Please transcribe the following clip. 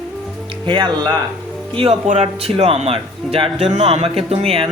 হে আল্লাহ, কি অপরাধ ছিল আমার, যার জন্য আমাকে তুমি।